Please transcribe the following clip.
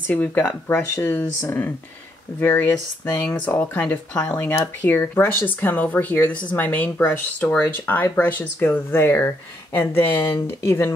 See, we've got brushes and various things all kind of piling up here. Brushes come over here. This is my main brush storage. Eye brushes go there. And then even